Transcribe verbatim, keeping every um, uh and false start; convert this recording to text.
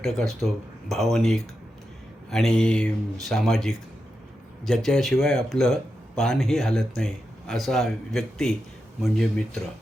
घटक असतो भावनिक आणि सामाजिक, ज्याच्याशिवाय आपलं पानही हलत नाही असा व्यक्ती म्हणजे मित्र.